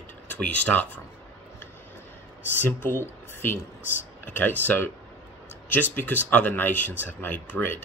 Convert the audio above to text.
It's where you start from. Simple things. Okay, so just because other nations have made bread